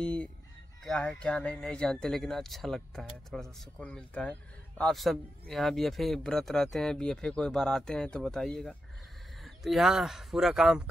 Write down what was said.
क्या है क्या नहीं, नहीं जानते, लेकिन अच्छा लगता है, थोड़ा सा सुकून मिलता है। आप सब यहाँ BFA व्रत रहते हैं, BFA को बार आते हैं तो बताइएगा। तो यहाँ पूरा काम।